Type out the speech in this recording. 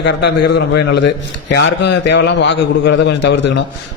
கரெக்டாக இருந்துக்கிறது ரொம்பவே நல்லது. யாருக்கும் தேவையில்லாமல் வாக்கு கொடுக்கறத கொஞ்சம் தவிர்த்துக்கணும்.